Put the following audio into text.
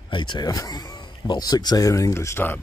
8 a.m. Well, 6 a.m. in English time.